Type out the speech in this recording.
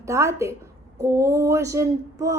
Дати кожен.